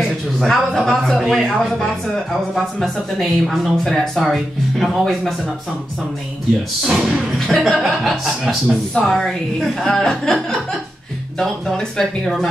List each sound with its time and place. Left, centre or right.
0.0 s speech: centre
6.8 s a woman's voice: centre